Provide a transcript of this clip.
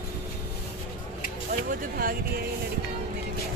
और वो जो भाग रही है ये लड़की, वो मेरी बहन।